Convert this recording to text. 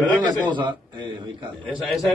Una cosa, Ricardo. Esa.